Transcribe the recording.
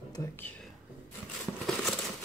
Tac.